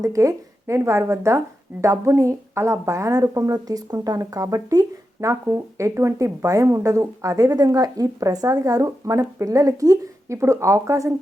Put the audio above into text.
అందుకే నేను వారి వద్ద డబ్బుని అలా భయాన రూపంలో తీసుకుంటాను కాబట్టి నాకు ఎటువంటి భయం ఉండదు. అదేవిధంగా ఈ ప్రసాద్ గారు మన పిల్లలకి ఇప్పుడు అవకాశం.